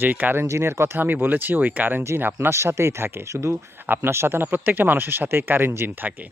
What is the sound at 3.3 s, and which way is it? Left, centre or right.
Speech, right.